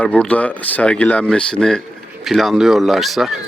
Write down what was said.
Burada sergilenmesini planlıyorlarsa.